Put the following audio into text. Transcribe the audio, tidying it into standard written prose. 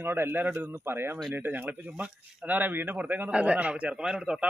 നിങ്ങളോട് എല്ലാവരോടും ഇതൊന്ന് പറയാൻ വേണ്ടിയിട്ട് ഞങ്ങളിപ്പോ ചുമ്മാ എന്താ പറയാ വീടിന് പുറത്തേക്ക് ഒന്ന് പോകുന്നതാണ്. അപ്പൊ ചെറുക്കന്മാരോട് തൊട്ടാ.